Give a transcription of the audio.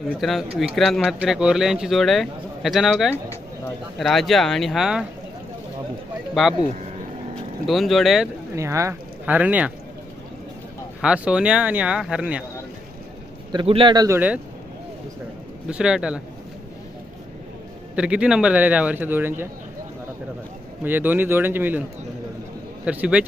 मित्रांनो, विक्रांत म्हात्रे कोरले यांची जोड आहे. ह्याचं नाव काय? राजा. आणि हा बाबू. दोन जोड्या आहेत आणि हा हरण्या, हा सोन्या आणि हा हरण्या. तर कुठल्या गटाला जोड्या आहेत? दुसऱ्या गटाला. तर किती नंबर झाले त्या वर्षात जोड्यांच्या? म्हणजे दोन्ही जोड्यांचे मिळून. तर शुभेच्छा.